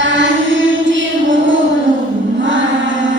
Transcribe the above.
Anji mulumma.